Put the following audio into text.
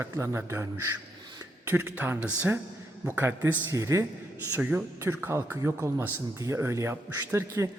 Topraklarına dönmüş. Türk tanrısı mukaddes yeri, suyu Türk halkı yok olmasın diye öyle yapmıştır ki.